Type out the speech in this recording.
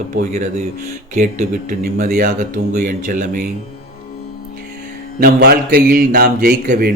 போகிறது. கேட்டுவிட்டு நிம்மதியாக தூங்கு என் செல்லமே. நம் வாழ்க்கையில் நாம் ஜெயிக்க வேண்டும்.